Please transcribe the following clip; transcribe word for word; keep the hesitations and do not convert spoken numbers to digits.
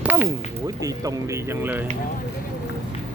ปั้งโอ้ยตีตรงดีจังเลย